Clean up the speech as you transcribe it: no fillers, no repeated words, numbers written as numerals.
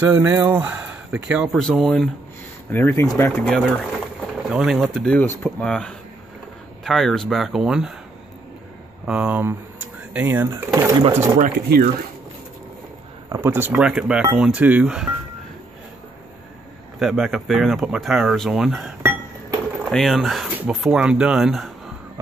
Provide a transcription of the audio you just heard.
So now the caliper's on and everything's back together. The only thing left to do is put my tires back on. And I can't forget about this bracket here. I put this bracket back on too. Put that back up there, and I put my tires on. And before I'm done,